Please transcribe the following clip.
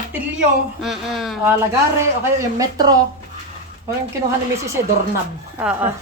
Martilyo, lagare, o kaya yung metro. O yung kinuha ni Mrs. Eh, doorknob. Oo.